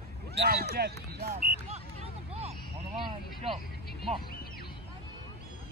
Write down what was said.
Good job, we catch. Good job. On the line, let's go. Come on.